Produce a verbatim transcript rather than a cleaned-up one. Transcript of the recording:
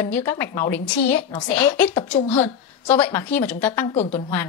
Như các mạch máu đến chi ấy nó sẽ ít tập trung hơn. Do vậy mà khi mà chúng ta tăng cường tuần hoàn.